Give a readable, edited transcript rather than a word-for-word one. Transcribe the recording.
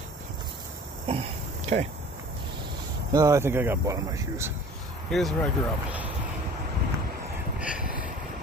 Okay. Oh, I think I got blood on my shoes. Here's where I grew up.